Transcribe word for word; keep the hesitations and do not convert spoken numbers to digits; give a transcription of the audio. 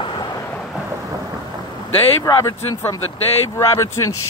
Dave Robertson from the Dave Robertson Show.